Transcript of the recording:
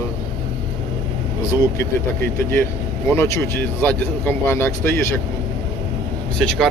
Звук іде такий, тоді воно чуть ззаді комбайна, як стоїш, як січкар.